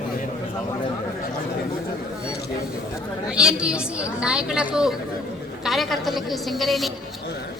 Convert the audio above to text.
INTUC నాయకులకు, కార్యకర్తలకు సింగరేణి.